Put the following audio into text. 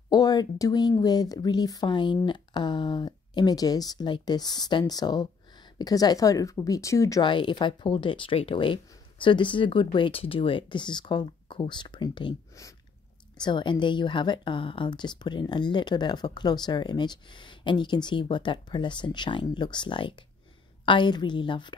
Or doing with really fine images like this stencil, because I thought it would be too dry if I pulled it straight away. So this is a good way to do it. This is called ghost printing. So, and there you have it. I'll just put in a little bit of a closer image and you can see what that pearlescent shine looks like. I really loved